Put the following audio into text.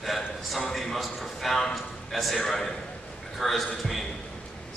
That some of the most profound essay writing occurs between